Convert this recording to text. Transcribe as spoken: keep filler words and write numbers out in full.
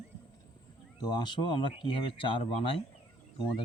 তো আসো, আমরা কীভাবে চার বানাই তোমাদের।